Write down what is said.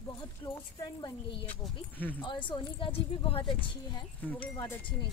बहुत close friend बन गई है वो भी। और सोनिका जी भी बहुत अच्छी है, वो भी बहुत अच्छी।